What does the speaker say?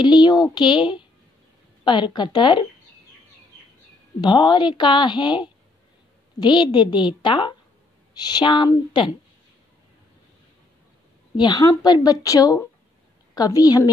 तिलियों के पर कतर, भौर का है वेद देता श्याम तन। यहाँ पर बच्चों कवि हमें।